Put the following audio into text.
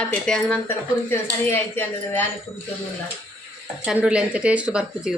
ಮತ್ತೆ ನಂತರ ಪುರಿಂಚಿನ ಸರಿ ಆಯ್ತು ಅಂದ್ರೆ ಯಾನೆ ಪುರಿಂಚೊಂದಿಲ್ಲ. ಚಂಡ್ರುಲಿ ಅಂಚ ಟೇಸ್ಟ್ ಬರ್ಪುಜಿ.